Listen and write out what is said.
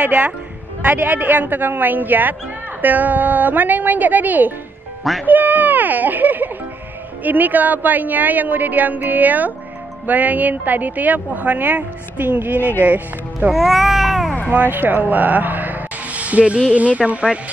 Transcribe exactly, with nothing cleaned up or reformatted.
Ada adik-adik yang tukang manjat. Tuh, mana yang manjat tadi? Yeah. Ini kelapanya yang udah diambil. Bayangin tadi tuh ya pohonnya setinggi nih guys. Tuh. Masya Allah. Jadi ini tempat.